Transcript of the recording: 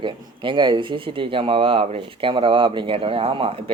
ஏங்க இது சிசிடிவி கேமராவா அப்படின்னு கேட்டோடனே, ஆமாம் இப்போ.